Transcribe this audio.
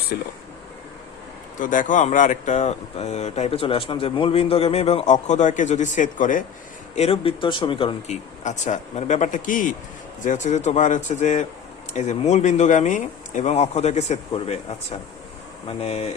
ছিল। তো দেখো আমরা আরেকটা টাইপে চলে আসলাম যে মূল বিন্দুগামী এবং অক্ষদ্বয়কে যদি ছেদ করে এরূপ বৃত্তর সমীকরণ কি। আচ্ছা, মানে ব্যাপারটা কি যে হচ্ছে যে তোমার হচ্ছে যে এই যে মূল বিন্দুগামী এবং অক্ষদ্বয়কে ছেদ করবে। আচ্ছা, মানে